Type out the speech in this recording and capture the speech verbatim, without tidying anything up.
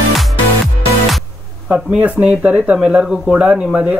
ಆತ್ಮೀಯ ಸ್ನೇಹಿತರೆ, ತಮ್ಮೆಲ್ಲರಿಗೂ ಕೂಡ ನಿಮ್ಮದೇ.